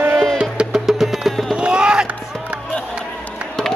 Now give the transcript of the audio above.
What?